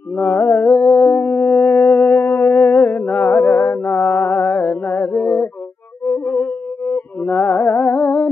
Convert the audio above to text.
Na.